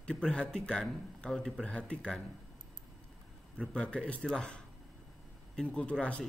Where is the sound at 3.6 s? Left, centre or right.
Centre.